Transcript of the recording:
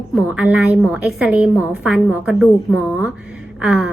หมออะไรหมอเอ็กซเรย์หมอฟัน หมอกระดูกหมอ